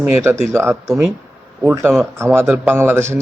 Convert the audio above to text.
মেয়েটা দিল, আর তুমি উল্টা আমাদের বাংলাদেশে।